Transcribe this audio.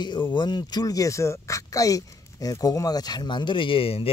원 줄기에서 가까이 고구마가 잘 만들어져야 되는데.